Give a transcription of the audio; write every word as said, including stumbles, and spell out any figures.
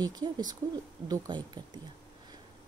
लेके और इसको दो का एक कर दिया।